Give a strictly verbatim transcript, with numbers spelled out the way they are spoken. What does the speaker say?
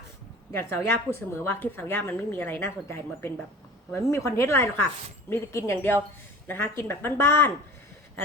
อย่างสาวย่าพูดเสมอว่าคลิปสาวย่ามันไม่มีอะไรน่าสนใจมันเป็นแบบมันไม่มีคอนเทนต์อะไรหรอกค่ะ มีแต่กินอย่างเดียวนะคะ กินแบบบ้านๆ